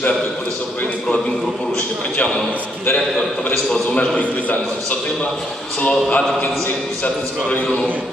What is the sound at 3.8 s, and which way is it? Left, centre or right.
A man's voice, left.